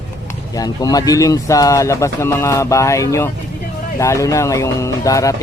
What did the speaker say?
Yan, kung madilim sa labas ng mga bahay nyo, lalo na ngayong darating.